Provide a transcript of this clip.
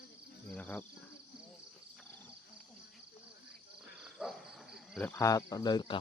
นี่นะครับ และพาเดินกลับ